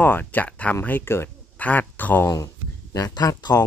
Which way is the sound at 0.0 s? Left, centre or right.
Left.